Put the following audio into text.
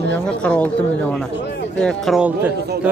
Millionga 46 million mana. 46.